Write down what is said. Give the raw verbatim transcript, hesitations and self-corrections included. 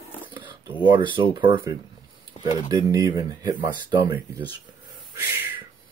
The water's so perfect that it didn't even hit my stomach. It just whoosh.